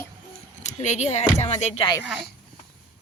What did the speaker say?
Ready হয়ে আছে আমাদের ড্রাইভার।